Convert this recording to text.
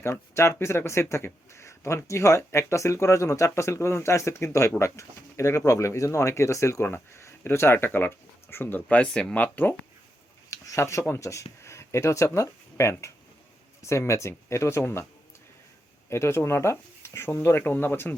কারণ 4 পিসের একটা সেট থাকে, তখন কি হয়, একটা সেল করার জন্য, চারটা সেল করার জন্য 4 সেট কিনতে হয় প্রোডাক্ট। এটা একটা প্রবলেম, এই জন্য অনেকে এটা সেল করে না। এটা হচ্ছে আরেকটা কালার, সুন্দর, প্রাইস সেম, মাত্র 750। এটা হচ্ছে আপনার pant, same matching. এটা হচ্ছে ওড়না, এটা হচ্ছে ওড়নাটা, সুন্দর একটা ওড়না পাচ্ছেন।